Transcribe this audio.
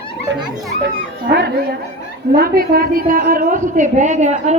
اور لانبھے کر دتا اور اس اتے بہہ گیا اور۔